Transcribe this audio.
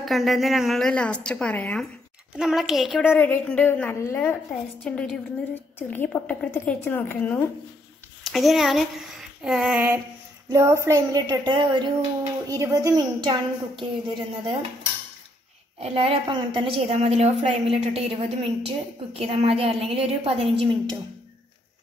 കണ്ടെന്ന് ഞങ്ങൾ ലാസ്റ്റ് പറയാം. അപ്പം നമ്മളെ കേക്ക് ഇവിടെ റെഡി ആയിട്ടുണ്ട്. നല്ല ടേസ്റ്റ് ഉണ്ട്. ഇവിടുന്ന് ഒരു ചെറിയ പൊട്ടക്കെടുത്ത് കഴിച്ച് നോക്കിയിരുന്നു. ഇത് ഞാൻ ലോ ഫ്ലെയിമിലിട്ടിട്ട് ഒരു 20 മിനിറ്റാണ് കുക്ക് ചെയ്തിരുന്നത്. എല്ലാവരും അപ്പം അങ്ങനെ തന്നെ ചെയ്താൽ മതി. ലോ ഫ്ലെയിമിലിട്ടിട്ട് 20 മിനിറ്റ് കുക്ക് ചെയ്താൽ മതി, അല്ലെങ്കിൽ ഒരു 15 മിനിറ്റോ.